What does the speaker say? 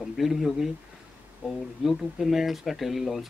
Complete भी हो गई और यूट्यूब पे मैं उसका ट्रेलर लॉन्च।